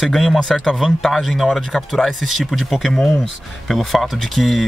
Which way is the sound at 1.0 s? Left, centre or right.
Centre.